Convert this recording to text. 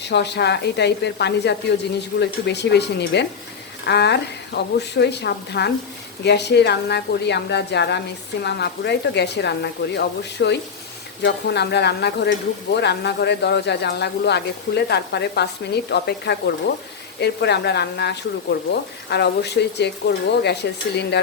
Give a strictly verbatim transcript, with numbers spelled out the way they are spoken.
শসা, এই টাইপের পানি জাতীয় জিনিসগুলো একটু বেশি বেশি নেবেন। আর অবশ্যই সাবধান, গ্যাসে রান্না করি আমরা যারা, ম্যাক্সিমাম আপুরাই তো গ্যাসে রান্না করি। অবশ্যই যখন আমরা রান্নাঘরে ঢুকবো, রান্নাঘরের দরজা জানলাগুলো আগে খুলে তারপরে পাঁচ মিনিট অপেক্ষা করব, এরপরে আমরা রান্না শুরু করব। আর অবশ্যই চেক করব গ্যাসের সিলিন্ডার।